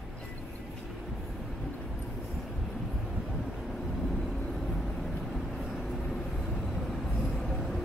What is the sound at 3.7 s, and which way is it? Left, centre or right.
Vehicle, centre.